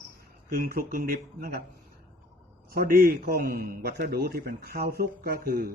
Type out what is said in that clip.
กึ่งสุกกึ่งดิบนะครับ ข้อดีของวัสดุที่เป็นข้าวสุกก็คือ